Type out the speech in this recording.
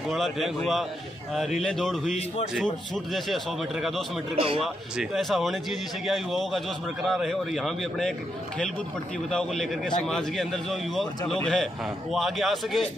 गोला फेंक हुआ, रिले दौड़ हुई, सूट जैसे 100 मीटर का 200 मीटर का हुआ, तो ऐसा होना चाहिए जिससे क्या युवाओं का जोश बरकरार रहे और यहाँ भी अपने एक खेलकूद प्रतियोगिताओं को लेकर के समाज के अंदर जो युवा लोग हैं वो आगे आ सके।